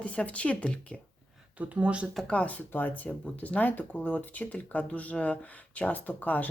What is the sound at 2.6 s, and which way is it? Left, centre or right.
Speech, left.